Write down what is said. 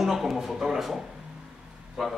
Uno como fotógrafo, cuando